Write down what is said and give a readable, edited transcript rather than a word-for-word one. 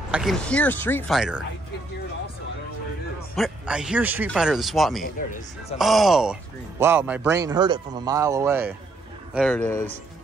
I can hear Street Fighter. I can hear it also. I don't know where it is. Where? I hear Street Fighter at the swap meet. Oh, there it is. It's on the screen. Wow, my brain heard it from a mile away. There it is.